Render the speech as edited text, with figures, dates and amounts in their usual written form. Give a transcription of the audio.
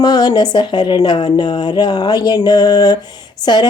ಮಾನಸಹರಣ Narayana.